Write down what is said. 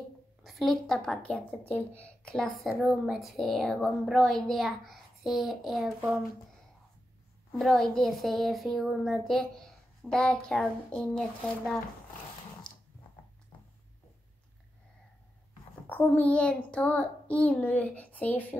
Flytta paketet till klassrummet, säger Egon. Bra idé, säger Egon. Bra idé, säger Fiona. Där kan inget hända. Kom igen, ta i nu, säger Fiona.